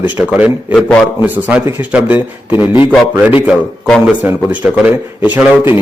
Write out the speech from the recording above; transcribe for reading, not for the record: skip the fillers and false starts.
প্রতিষ্ঠা করেন। এরপর 1937 খ্রিস্টাব্দে তিনি League of radical congressman প্রতিষ্ঠা করে। এছাড়াও তিনি